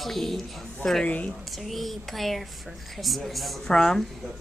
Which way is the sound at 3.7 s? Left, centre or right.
Centre.